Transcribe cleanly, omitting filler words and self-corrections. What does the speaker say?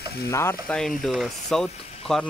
North and south corner.